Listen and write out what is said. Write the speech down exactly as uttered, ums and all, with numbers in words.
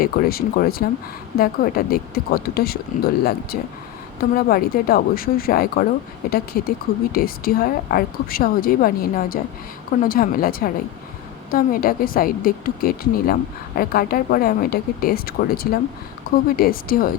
Decoration করেছিলাম। দেখো এটা দেখতে কতটা সুন্দর লাগছে। তোমরা বাড়িতে এটা অবশ্যই ট্রাই করো, এটা খেতে খুবই টেস্টি হয় আর খুব সহজেই বানিয়ে নেওয়া যায় কোনো ঝামেলা ছাড়াই। তো আমি এটাকে সাইড দিয়ে একটু কেটে নিলাম, আর কাটার পরে আমি এটাকে টেস্ট করেছিলাম, খুবই টেস্টি হয়েছে।